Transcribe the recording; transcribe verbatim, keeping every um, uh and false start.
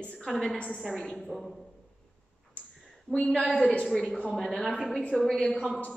It's kind of a necessary evil. We know that it's really common, and I think we feel really uncomfortable.